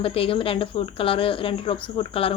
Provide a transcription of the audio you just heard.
ആകുമ്പോഴത്തേക്കും 2 food colour, 2 drops food colour.